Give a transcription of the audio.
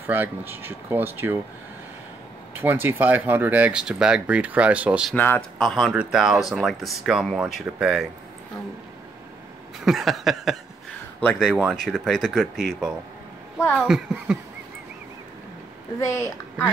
Fragments. It should cost you 2,500 eggs to backbreed Khrysos, not 100,000 like the scum want you to pay. Like they want you to pay, the good people. Well, they are.